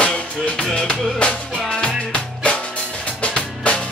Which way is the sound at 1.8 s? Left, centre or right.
Left.